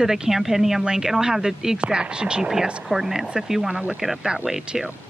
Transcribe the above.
To the Campendium link. It'll have the exact GPS coordinates if you want to look it up that way too.